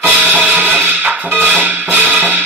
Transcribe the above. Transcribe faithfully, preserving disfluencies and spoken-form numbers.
(no speech)